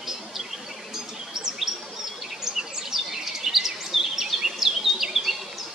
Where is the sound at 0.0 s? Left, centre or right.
Centre.